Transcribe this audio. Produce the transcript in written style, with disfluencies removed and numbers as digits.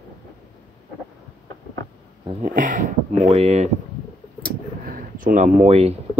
Đấy, mồi chung là mồi.